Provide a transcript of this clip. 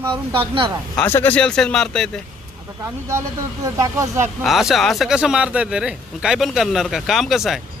मारून टाकणार आहे. असं कसं एलसीएस मारता येते? आता कामी झाले तर ते टाकावंच लागणार. असं कसं मारता येते रे? मग काय पण करणार का? काम कसं आहे?